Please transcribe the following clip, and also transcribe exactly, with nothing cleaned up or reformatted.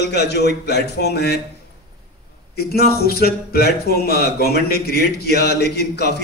का जो एक प्लेटफॉर्म है, इतना खूबसूरत प्लेटफॉर्म गवर्नमेंट ने क्रिएट किया, लेकिन काफ़ी।